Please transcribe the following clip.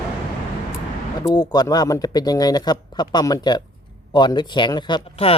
มาดูก่อนว่ามันจะเป็นยังไงนะครับผ้าปั้มมันจะ อ่อนหรือแข็งนะครับ ถ้า